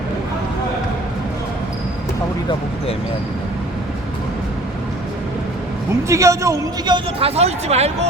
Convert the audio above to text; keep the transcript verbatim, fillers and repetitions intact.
파울이라 보기도 애매하지. 움직여줘, 움직여줘. 다 서 있지 말고.